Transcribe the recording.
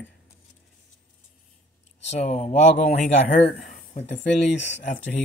So a while ago when he got hurt with the Phillies after he